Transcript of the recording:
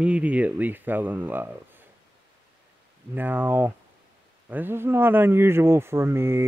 Immediately fell in love. Now, this is not unusual for me.